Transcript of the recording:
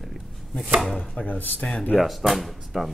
Make like a stand. Yeah, stand.